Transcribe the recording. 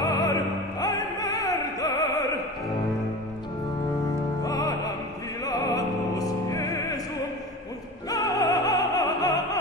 Ein Mörder! Da nahm Pilatus Jesum und